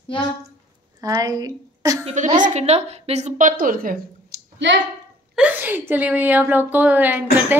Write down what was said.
हाय। ये पता बिस्किट ना, बिस्किट पत हो रखे। ले। चलिए भैया, व्लॉग को एंड करते हैं।